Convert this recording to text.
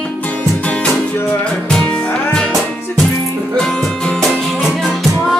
Your eyes are green. And your heart.